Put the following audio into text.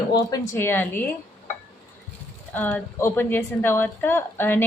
Open చేయాలి. Open చేసిన తర్వాత.